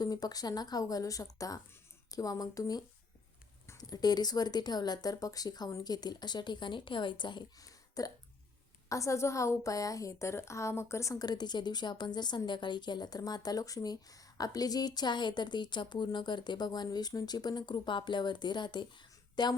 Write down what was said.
तुम्ही पक्ष्यांना खाऊ घालू शकता किंवा मग तुम्ही टेरेसवरती ठेवला तर पक्षी खाऊन घेतील अशा ठिकाणी ठेवायचं आहे. तर असा जो हा उपाय आहे तर हा मकर संक्रांतीच्या दिवशी आपण जर संध्याकाळी केला तर माता लक्ष्मी आपली जी इच्छा आहे तर ती इच्छा पूर्ण करते. भगवान विष्णूंची पण कृपा आपल्यावरती राहते. त्यामुळे.